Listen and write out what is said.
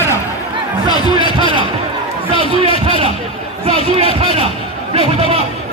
Zazu ya tada, Zazu ya tada, Zazu ya tada, bai fita ba.